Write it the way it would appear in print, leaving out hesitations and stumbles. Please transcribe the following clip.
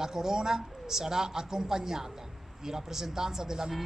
La corona sarà accompagnata in rappresentanza della